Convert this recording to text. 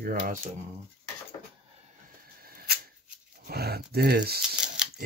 You're awesome. This